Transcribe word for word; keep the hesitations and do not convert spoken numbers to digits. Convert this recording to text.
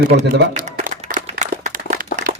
ಕೇಳಿಕೊಳ್ತಿದ್ದೇವೆ.